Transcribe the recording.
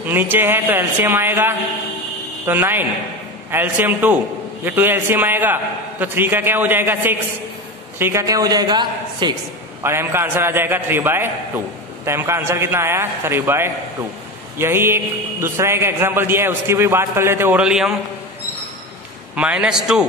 नीचे है तो एलसीएम आएगा तो 9, एलसीएम 2, ये 2 एलसीएम आएगा तो 3 का क्या हो जाएगा 6, 3 का क्या हो जाएगा 6, और m का आंसर आ जाएगा 3/2। तो m का आंसर कितना आया 3/2। यही एक दूसरा एक एग्जाम्पल दिया है, उसकी भी बात कर लेते हैं ओरली हम। -2।